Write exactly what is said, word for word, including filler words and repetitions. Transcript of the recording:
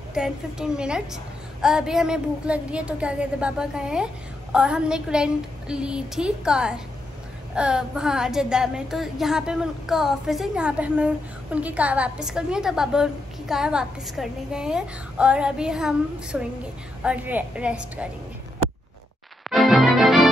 Ten fifteen minutes. अभी हमें भूख लग रही है तो क्या कहते हैं, बाबा गए हैं और हमने एक रेंट ली थी कार वहाँ जद्दा में, तो यहाँ पे उनका ऑफिस है, यहाँ पे हमें उनकी कार वापस करनी है, तो बाबा उनकी कार वापस करने गए हैं और अभी हम सोएंगे और रे, रेस्ट करेंगे।